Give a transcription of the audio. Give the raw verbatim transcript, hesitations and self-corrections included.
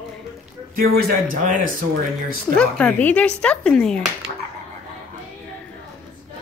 There was a dinosaur in your stocking. Look, Bubby, there's stuff in there.